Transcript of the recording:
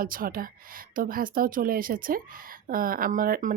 6টা। তো ভাস্তাও চলে এসেছে। আমার মানে।